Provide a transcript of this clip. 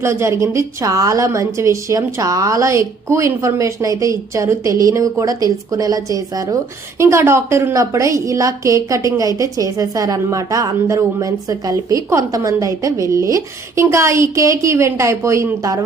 లో జరిగింది. చాలా మంచి విషయం. చాలా ఎక్కువ ఇన్ఫర్మేషన్ అయితే ఇచ్చారు, తెలియనివి కూడా తెలుసుకునేలా చేశారు. ఇంకా డాక్టర్ ఉన్నప్పుడే ఇలా కేక్ కటింగ్ అయితే చేసేసారనమాట. అందరూ ఉమెన్స్ కలిపి కొంతమంది అయితే వెళ్ళి ఇంకా ఈ కేక్ ఈవెంట్ అయిపోయిన తర్వాత.